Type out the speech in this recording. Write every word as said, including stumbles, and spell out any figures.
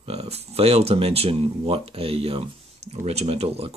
uh, failed to mention what a, um, regimental